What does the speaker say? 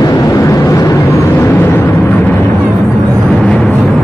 (no speech)